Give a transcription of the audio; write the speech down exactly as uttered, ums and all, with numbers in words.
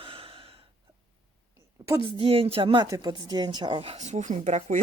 Pod zdjęcia, maty pod zdjęcia, o, słów mi brakuje.